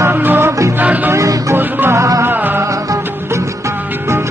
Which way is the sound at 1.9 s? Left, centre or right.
Right.